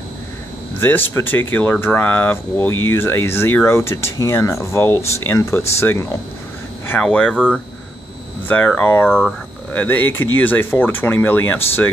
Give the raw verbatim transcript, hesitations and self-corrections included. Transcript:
This particular drive will use a zero to ten volts input signal. However, there are, it could use a four to twenty milliamp signal.